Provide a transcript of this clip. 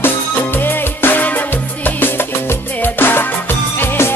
وبيت أنا والزين في جلابة.